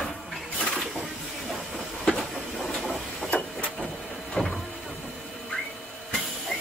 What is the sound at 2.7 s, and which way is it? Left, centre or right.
Vehicle, centre.